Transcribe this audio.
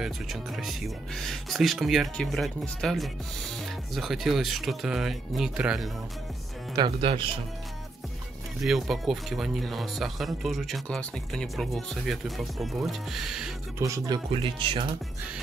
Очень красиво. Слишком яркие брать не стали. Захотелось что-то нейтрального. Так, дальше. Две упаковки ванильного сахара. Тоже очень классный. Кто не пробовал, советую попробовать. Это тоже для кулича.